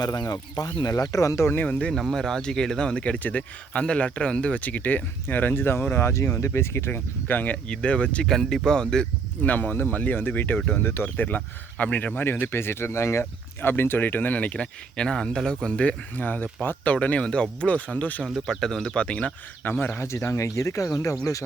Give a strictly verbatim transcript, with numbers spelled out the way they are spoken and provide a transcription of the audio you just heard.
மாதிரி தாங்க. பாருங்க, லெட்டர் வந்த உடனே வந்து நம்ம ராஜி கையில் தான் வந்து கிடைச்சிது. அந்த லெட்டரை வந்து வச்சுக்கிட்டு ரஞ்சிதாவும் ராஜியும் வந்து பேசிக்கிட்டு இருக்காங்க. இதை வச்சு கண்டிப்பாக வந்து நம்ம வந்து மல்லியை வந்து வீட்டை விட்டு வந்து துரத்திடலாம் அப்படின்ற மாதிரி வந்து பேசிகிட்டு இருந்தாங்க அப்படின்னு சொல்லிட்டு வந்து நினைக்கிறேன். ஏன்னா அந்தளவுக்கு வந்து அதை பார்த்த உடனே வந்து அவ்வளோ சந்தோஷம் வந்து பட்டது வந்து பார்த்திங்கன்னா நம்ம ராஜி தாங்க. எதுக்காக வந்து அவ்வளோ